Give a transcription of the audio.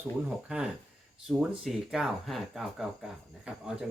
065 049 5999 นะครับเอาจัง